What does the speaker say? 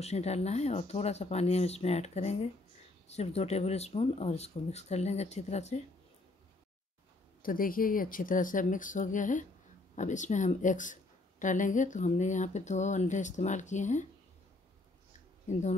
नहीं डालना है और थोड़ा सा पानी हम इसमें ऐड करेंगे, सिर्फ 2 टेबल स्पून, और इसको मिक्स कर लेंगे अच्छी तरह से। तो देखिए ये अच्छी तरह से अब मिक्स हो गया है। अब इसमें हम एग्स डालेंगे। तो हमने यहाँ पे 2 अंडे इस्तेमाल किए हैं। इन दोनों।